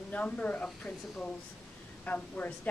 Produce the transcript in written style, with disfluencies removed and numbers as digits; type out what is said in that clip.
Number of principles were established.